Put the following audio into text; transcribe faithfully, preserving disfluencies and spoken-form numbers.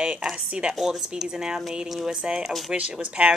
I see that all the Speedies are now made in U S A. I wish it was Paris.